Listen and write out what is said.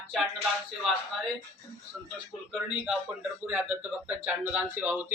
आजची अन्नदान सेवा असणारे संतोष कुलकर्णी, गाव पंढरपूर या दत्तभक्तांची अन्नदान सेवा होती.